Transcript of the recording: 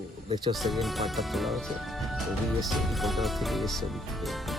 দেখছো সেকেন্ড পার্টটা তোলা হয়েছে। অভি এসছে, কলকাতা থেকে এসছে, ওদিক থেকে।